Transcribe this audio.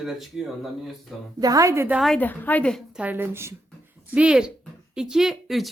Şeyler çıkıyor, ondan biliyorsun tamam. De haydi de haydi haydi, terlemişim. 1, 2, 3.